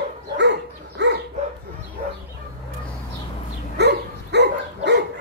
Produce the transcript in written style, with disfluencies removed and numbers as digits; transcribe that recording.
(no speech)